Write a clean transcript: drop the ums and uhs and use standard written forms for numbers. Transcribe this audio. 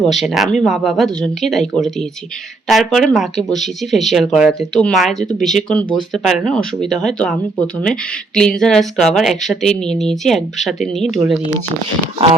বসে না। আমি মা বাবা দুজনকেই তাই করে দিয়েছি। তারপরে মাকে বসিয়েছি ফেসিয়াল করাতে। তো মা যেহেতু বেশিক্ষণ বসতে পারে না, অসুবিধা হয়, তো আমি প্রথমে ক্লিনজার আর স্ক্রাবার একসাথেই নিয়ে নিয়েছি, একসাথে নিয়ে ডলে দিয়েছি। আর